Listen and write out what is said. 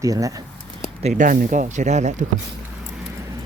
เตียนแล้ว แต่อีกด้านหนึ่งก็ใช้ได้แล้วทุกคน